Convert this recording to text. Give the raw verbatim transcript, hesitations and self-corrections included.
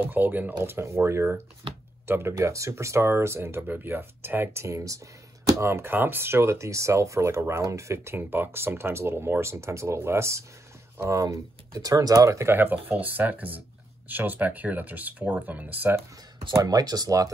Hulk Hogan, Ultimate Warrior, W W F Superstars, and W W F Tag Teams. Um, comps show that these sell for like around fifteen bucks, sometimes a little more, sometimes a little less. Um, it turns out I think I have the full set because it shows back here that there's four of them in the set. So I might just lot